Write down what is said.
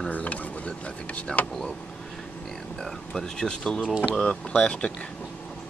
That went with it. I think it's down below. And but it's just a little plastic.